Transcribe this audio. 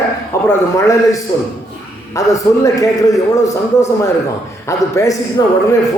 அப்புறம் அது மழலை சொல். அதை சொல்ல கேட்குறது எவ்வளோ சந்தோஷமாக இருக்கும். அது பேசிட்டுனா உடனே.